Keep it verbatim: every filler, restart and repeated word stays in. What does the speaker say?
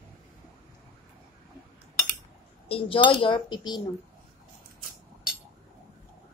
Enjoy your pipino.